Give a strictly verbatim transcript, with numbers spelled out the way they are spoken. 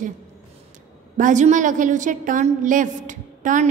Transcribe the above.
બાજુમાં લખેલું છે turn left, turn.